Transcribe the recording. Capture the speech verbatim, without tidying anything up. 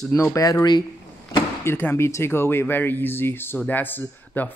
No battery, it can be taken away very easy. So that's the.